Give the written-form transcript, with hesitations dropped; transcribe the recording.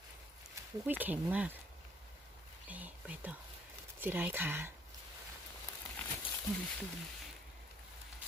อุ้ยแข็งมาก นี่ไปต่อเสียดายขา นี่ตัวนี้